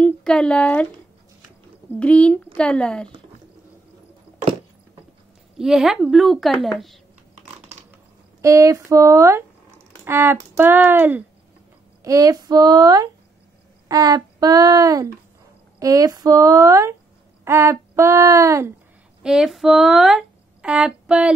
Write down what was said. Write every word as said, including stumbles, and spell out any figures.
Colour, green colour. ये है blue colour. A for apple, A for apple, A for apple, A for apple.